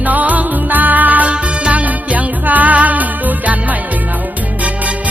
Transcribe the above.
น้องนาง นั่งเคียงข้างดูจันทร์ไม่เหงา